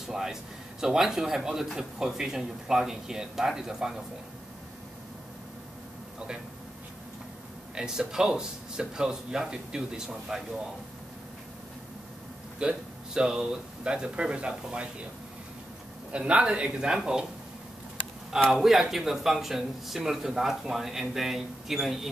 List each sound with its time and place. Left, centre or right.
0.0 s a man's voice: centre
6.1 s a sound: centre
7.7 s a man's voice: centre
12.5 s a man's voice: centre
16.1 s a man's voice: centre
18.5 s speech: centre